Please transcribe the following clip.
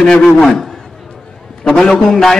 And everyone. Kabalo kong naay.